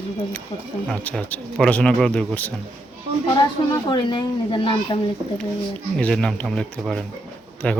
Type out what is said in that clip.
যোগাযোগ করতাম। আচ্ছা আচ্ছা, পড়াশোনা কত দূর করছেন? পড়াশোনা করি নাই, নিজের নামটা লিখতে পারি। নিজের নাম টাম লিখতে পারেন। তো এখন।